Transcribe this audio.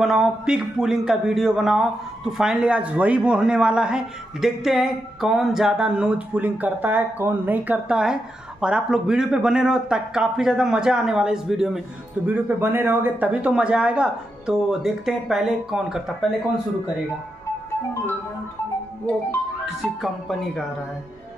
बनाओ, pig pulling का video बनाओ। तो फाइनली आज वही होने वाला है। देखते हैं कौन ज़्यादा नोज पुलिंग करता है, कौन नहीं करता है। और आप लोग वीडियो पे बने रहो तक काफ़ी ज़्यादा मज़ा आने वाला है इस वीडियो में। तो वीडियो पे बने रहोगे तभी तो मज़ा आएगा। तो देखते हैं पहले कौन करता है, पहले कौन शुरू करेगा। वो किसी कंपनी का आ रहा है।